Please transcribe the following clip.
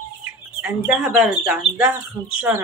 عندها برد، عندها خنشرة.